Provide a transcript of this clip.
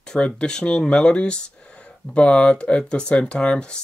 traditional melodies, but at the same time